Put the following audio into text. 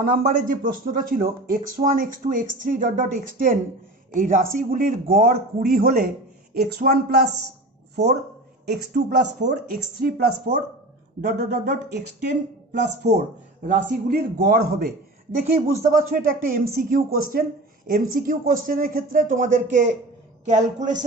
নাম্বারের যে প্রশ্নটা ছিল x1 x2 x3 dot dot x10 এই রাশিগুলির গড় 20 হলে x1 plus 4 x2 plus 4 x3 plus 4 dot dot dot dot x10 plus 4 রাশিগুলির গড় হবে। দেখেই বুঝতে পারছো এটা একটা MCQ question. MCQ কোশ্চেনের ক্ষেত্রে তোমাদেরকে ক্যালকুলেশন।